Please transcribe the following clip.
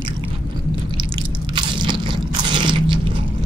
(no speech)